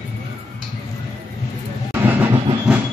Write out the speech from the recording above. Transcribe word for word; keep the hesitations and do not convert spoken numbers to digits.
(no speech)